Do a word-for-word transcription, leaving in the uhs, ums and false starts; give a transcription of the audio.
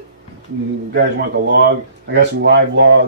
You guys want the log? I got some live logs.